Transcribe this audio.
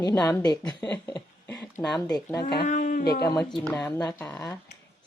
นี่น้ำเด็ก น้ำเด็กนะคะ เด็กเอามากินน้ำนะคะ